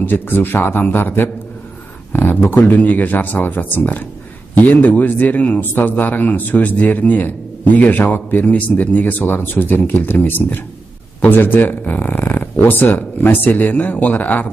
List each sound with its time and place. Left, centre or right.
0.0 s speech: left